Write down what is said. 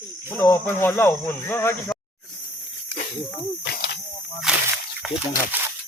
มันออกไปหอดเหล้าพุ่นมาหากิน เฮ็ดหยังครับ